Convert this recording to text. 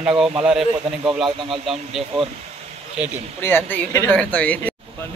మళ్ళీ రేపు పొద్దున్న ఇంకో వ్లాగ్ కలుద్దాం. Day 4 stay tune. ఇప్పుడు ఇదంతా యూట్యూబ్లో పెడతావు ఏంది?